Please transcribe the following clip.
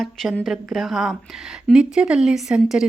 ಚಂದ್ರಗ್ರಹ. ನಿತ್ಯದಲ್ಲಿ ಸಂಚರಿಸುವ.